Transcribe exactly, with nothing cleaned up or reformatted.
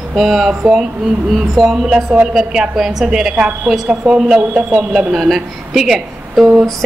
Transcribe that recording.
Form formula solve करके आपको answer दे रखा है, आपको इसका फॉर्मूला उल्टा फॉर्मूला बनाना है, ठीक है। तो।